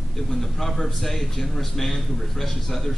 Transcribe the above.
That when the Proverbs say a generous man who refreshes others